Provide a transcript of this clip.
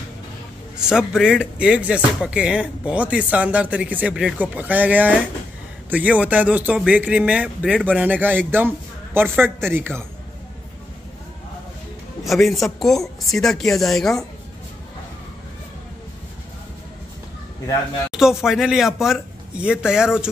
सब ब्रेड एक जैसे पके हैं, बहुत ही शानदार तरीके से ब्रेड को पकाया गया है। तो ये होता है दोस्तों बेकरी में ब्रेड बनाने का एकदम परफेक्ट तरीका। अब इन सबको सीधा किया जाएगा। दोस्तों फाइनली यहाँ पर ये तैयार हो चुका।